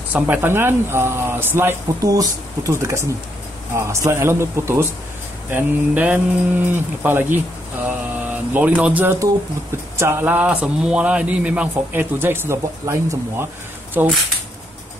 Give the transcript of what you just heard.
Sampai tangan, slide putus, putus dekat sini. Slide nylon tu putus. And then apa lagi? Lori nozzle tu pecah lah semua lah. Ini memang from A to Z sudah buat lain semua. So.